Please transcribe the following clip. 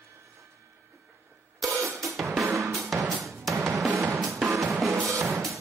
(no speech)